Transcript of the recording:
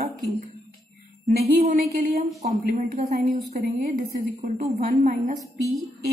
King. नहीं होने के लिए हम कॉम्प्लीमेंट का साइन यूज करेंगे। This is equal to 1 minus P A।